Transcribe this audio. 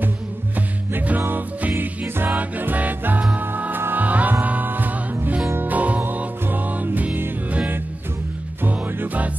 Nek nov tihi zagleda. Pokloni letu poljubac.